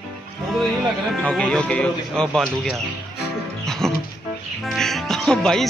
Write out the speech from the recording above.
तो यही लग रहा है। Okay, ओ भालू गया भाई।